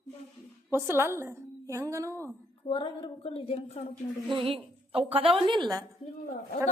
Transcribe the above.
ಹೊಸಲಲ್ಲ ಹೆಂಗನವು? ಹೊರಗಿರ್ಬೇಕಲ್ಲ, ಇದು ಹೆಂಗ್ ಕಾಣುತ್ತೆ ನೋಡಿ. ಅವು ಕದವನ್ನಿಲ್ಲ. ಇಲ್ಲ.